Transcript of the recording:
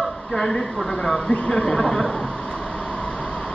Candid photography.